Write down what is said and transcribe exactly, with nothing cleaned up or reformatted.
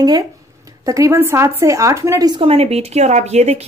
तकरीबन सात से आठ मिनट इसको मैंने बीट किया और आप ये देखिए।